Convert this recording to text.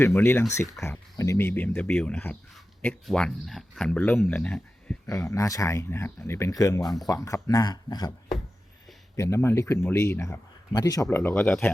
Moly รังสิตครับ วันนี้มี BMW นะครับ X1 นะฮะคันเบอร์เริ่มเลยนะฮะก็น่าใช้นะฮะอันนี้เป็นเครื่องวางขวางขับหน้านะครับ เปลี่ยนน้ำมัน Liqui Moly นะครับ มาที่ช็อปเราเราก็จะแถม